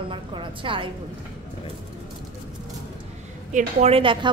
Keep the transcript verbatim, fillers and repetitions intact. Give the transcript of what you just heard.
Hallmark করা আছে, আড়াই ভরি। এরপরে দেখা।